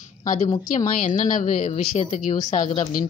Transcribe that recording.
அது முக்கியமாக என்னென்ன விஷயத்துக்கு யூஸ் ஆகுது அப்படின்னு.